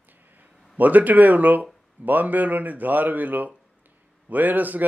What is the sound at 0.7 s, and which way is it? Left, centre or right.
Speech, right.